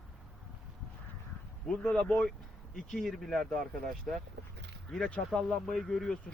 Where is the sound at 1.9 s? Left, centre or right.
Centre.